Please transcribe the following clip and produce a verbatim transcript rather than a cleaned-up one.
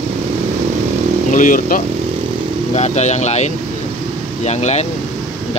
Ngeluyur tok, nggak ada yang lain. Yang lain.